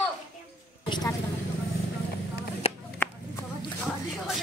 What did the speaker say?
Start.